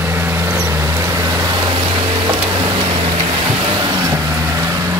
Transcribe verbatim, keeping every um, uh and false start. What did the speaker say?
(no speech)